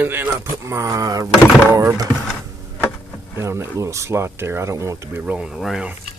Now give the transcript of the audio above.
And then I put my rebarb down that little slot there. I don't want it to be rolling around.